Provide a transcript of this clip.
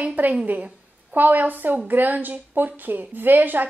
Empreender? Qual é o seu grande porquê? Veja.